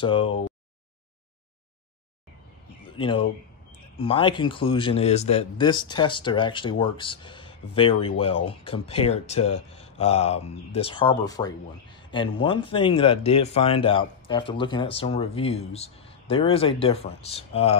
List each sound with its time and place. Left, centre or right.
0.0 s speech: centre
2.9 s speech: centre